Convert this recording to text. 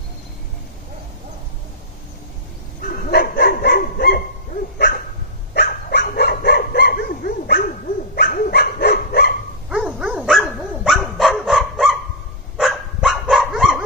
(no speech)